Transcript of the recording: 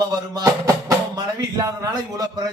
வருமா? உன் மனைவி இல்லாதனால இவ்வளவு.